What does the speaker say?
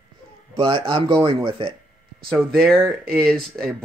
But I'm going with it. So there is a